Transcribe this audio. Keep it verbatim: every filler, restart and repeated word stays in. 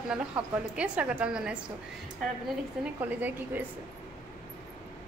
আপোনালোক সকলোকে স্বাগতম জনাইছোঁ। আৰু আপুনি দেখিছেনে কলিজাই কি কৰি আছে?